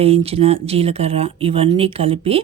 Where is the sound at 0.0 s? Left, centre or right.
Centre.